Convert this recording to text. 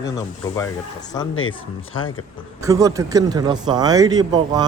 나 물어봐야겠다. 싼 데 있으면 사야겠다. 그거 듣긴 들었어. 아이리버가.